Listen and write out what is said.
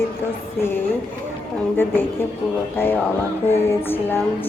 তো সেই আমি তো দেখে পুরোটাই অবাক হয়ে গেছিলাম।